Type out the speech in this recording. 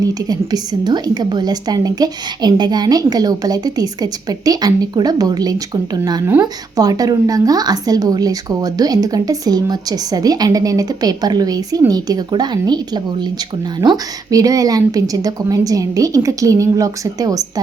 నీట్గా అనిపిస్తుందో. ఇంకా బోర్ల స్టాండ్ ఇంకా ఎండగానే ఇంకా లోపలైతే తీసుకొచ్చి పెట్టి అన్నీ కూడా బోర్లించుకుంటున్నాను. వాటర్ ఉండంగా అస్సలు బోర్లేసుకోవద్దు, ఎందుకంటే సిల్మ్ వచ్చేస్తుంది. అండ్ నేనైతే పేపర్లు వేసి నీట్గా కూడా అన్నీ ఇట్లా బోర్లించుకున్నాను. వీడియో ఎలా అనిపించిందో కామెంట్ చేయండి. ఇంకా క్లీనింగ్ బ్లాగ్స్ అయితే వస్తాయి.